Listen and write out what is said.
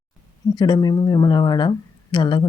ఇక్కడ మేము వేములవాడ నల్లగొండ.